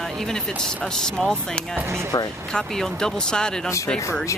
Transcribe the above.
Even if it's a small thing, I mean, copy on double-sided on paper.